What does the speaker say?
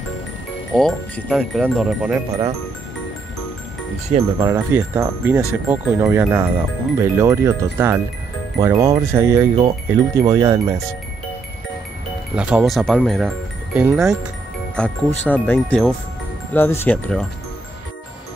O si están esperando reponer para diciembre, para la fiesta. Vine hace poco y no había nada. Un velorio total. Bueno, vamos a ver si hay algo el último día del mes. La famosa palmera. El Nike Acusa 20 off, la de siempre va.